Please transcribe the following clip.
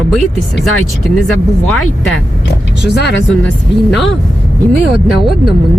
Робитися, зайчики, не забувайте, що зараз у нас війна, і ми одне одному.